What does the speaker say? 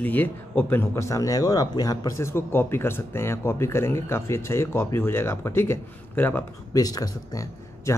ये ओपन होकर सामने आएगा और आप यहाँ पर से इसको कॉपी कर सकते हैं। यहाँ कॉपी करेंगे, काफ़ी अच्छा ये कॉपी हो जाएगा आपका, ठीक है। फिर आप पेस्ट कर सकते हैं। जहाँ।